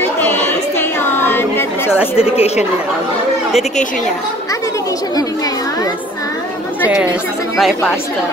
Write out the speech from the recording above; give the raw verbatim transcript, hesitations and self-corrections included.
Birthday. Stay on. God bless So that's you. Dedication niya. Dedication niya. Ah, dedication niya din ngayon? Yes. Ah, Cheers. congratulations on your Bye, Pasta.